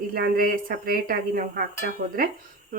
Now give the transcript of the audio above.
ಇಲ್ಲಾಂದರೆ ಸಪ್ರೇಟಾಗಿ ನಾವು ಹಾಕ್ತಾ ಹೋದರೆ.